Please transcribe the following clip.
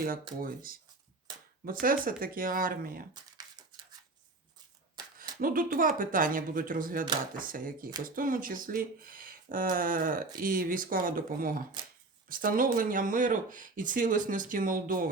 Якоїсь. Бо це все-таки армія. Ну, тут два питання будуть розглядатися якихось, в тому числі і військова допомога. Встановлення миру і цілісності Молдови.